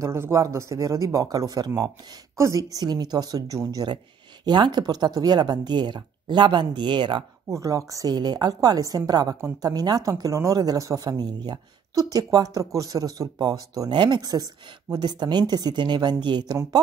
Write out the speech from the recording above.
Lo sguardo severo di Boca lo fermò. Così si limitò a soggiungere. E ha anche portato via la bandiera. La bandiera! Urlò Xele, al quale sembrava contaminato anche l'onore della sua famiglia. Tutti e quattro corsero sul posto. Nemexes modestamente si teneva indietro, un po'